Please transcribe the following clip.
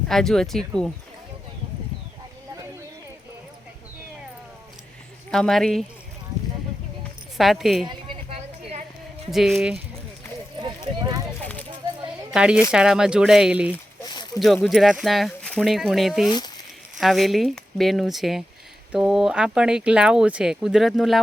આ જુઓ ચીકુ. અમારી સાથે જે કાર્યશાળામાં જોડાયેલી, જો ગુજરાતના ખૂણે ખૂણેથી આવેલી બેનું છે. તો આ પણ એક લાવો છે, કુદરતનો લાવો.